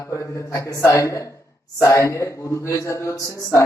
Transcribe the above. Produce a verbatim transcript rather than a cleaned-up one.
করে দিলে থাকে সাইন এ, সাইন এ গুণ হয়ে যাবে হচ্ছে।